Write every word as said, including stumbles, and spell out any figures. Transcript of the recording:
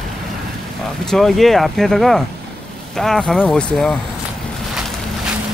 아, 그쵸. 이게 앞에다가 딱 가면 멋있어요.